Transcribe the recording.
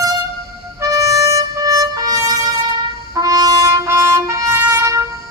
(no speech)